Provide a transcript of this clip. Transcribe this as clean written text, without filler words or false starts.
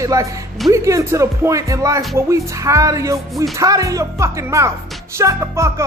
Like, we getting to the point in life where we tired of your fucking mouth. Shut the fuck up.